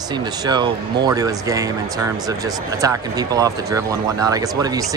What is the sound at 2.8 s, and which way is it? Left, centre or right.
Speech, centre.